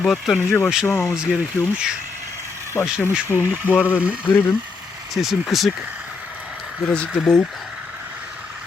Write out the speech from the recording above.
Şubat'tan önce başlamamamız gerekiyormuş. Başlamış bulunduk. Bu arada gribim. Sesim kısık. Birazcık da boğuk.